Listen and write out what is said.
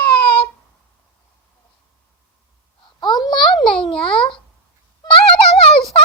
Onlar ne ya? Merhaba.